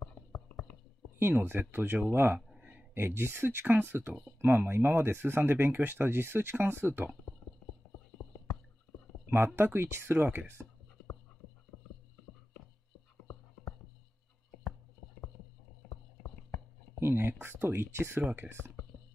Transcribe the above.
E の Z 乗は、実数値関数と、まあまあ今まで数3で勉強した実数値関数と全く一致するわけです。E の X と一致するわけです。